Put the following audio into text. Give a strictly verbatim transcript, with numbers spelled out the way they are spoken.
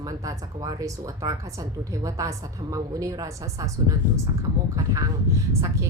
มันตาจักวาริสุอัตราคฉันตุเทวตาสัทธัมมังมุนิราชสาสุนันตุสักขโมคทังสักเค